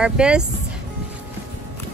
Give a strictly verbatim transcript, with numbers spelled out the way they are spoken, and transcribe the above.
Harvest.